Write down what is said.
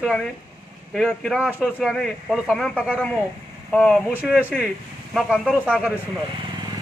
కానీ కిరాణా స్టోర్స్ కానీ వాళ్ళు సమయం ప్రకారము మూసివేసి మాకు అందరూ సహకరిస్తున్నారు.